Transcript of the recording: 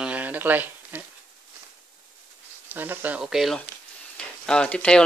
Đất lây. Rất là ok luôn. Rồi tiếp theo.